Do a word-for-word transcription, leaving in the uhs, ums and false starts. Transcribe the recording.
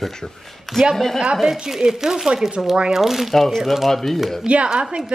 Picture. Yeah, but I bet you it feels like it's round. It, Oh, so that might be it. Yeah, I think